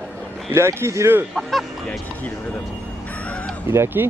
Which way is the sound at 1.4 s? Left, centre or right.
Centre.